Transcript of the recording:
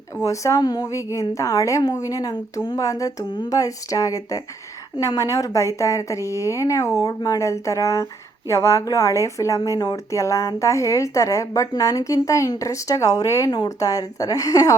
ಹೊಸ ಮೂವಿಗಿಂತ ಹಳೆ ಮೂವಿನೇ ನಂಗೆ ತುಂಬ ಅಂದರೆ ತುಂಬ ಇಷ್ಟ ಆಗುತ್ತೆ. ನಮ್ಮ ಮನೆಯವ್ರು ಬೈತಾ ಇರ್ತಾರೆ, ಏನೇ ಓಲ್ಡ್ ಮಾಡಲ್ ಥರ ಯಾವಾಗಲೂ ಹಳೆ ಫಿಲಮ್ಮೇ ನೋಡ್ತೀಯಲ್ಲ ಅಂತ ಹೇಳ್ತಾರೆ. ಬಟ್ ನನಗಿಂತ ಇಂಟ್ರೆಸ್ಟಾಗಿ ಅವರೇ ನೋಡ್ತಾ ಇರ್ತಾರೆ.